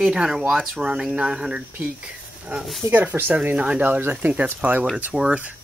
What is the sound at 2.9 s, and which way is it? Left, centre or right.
Speech, right.